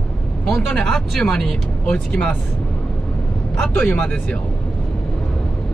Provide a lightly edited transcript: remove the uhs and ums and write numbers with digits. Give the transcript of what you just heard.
ほんとね、あっちゅう間に追いつきます。あっという間ですよ。